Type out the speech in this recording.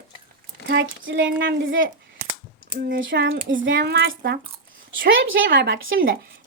Takipçilerinden bizi şu an izleyen varsa şöyle bir şey var bak şimdi.